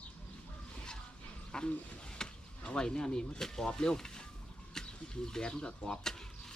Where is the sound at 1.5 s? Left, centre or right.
Left.